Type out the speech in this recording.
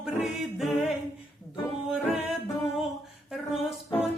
Добрий день, до ре до.